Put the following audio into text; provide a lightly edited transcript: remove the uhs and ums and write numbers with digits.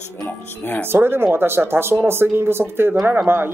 そうなんですね。それでも私は多少の睡眠不足程度ならまあい